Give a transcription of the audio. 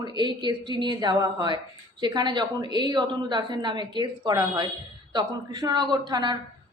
এই কেসটি নিয়ে যাওয়া হয়, সেখানে যখন এই অতনু দাসের নামে কেস করা হয়, তখন কৃষ্ণনগর থানার